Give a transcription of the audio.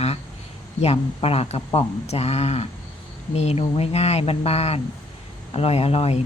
ยำปลากระป๋องจ้า เมนูง่ายๆบ้านๆ อร่อยๆ